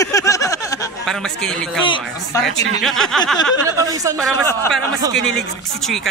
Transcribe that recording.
Parang mas kinilig ka, Mars. Parang kinilig. Pinapawisan Parang mas kinilig si Chika.